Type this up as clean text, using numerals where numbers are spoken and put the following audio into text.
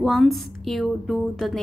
Once you do the